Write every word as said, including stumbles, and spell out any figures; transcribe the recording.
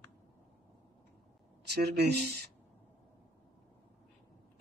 Service.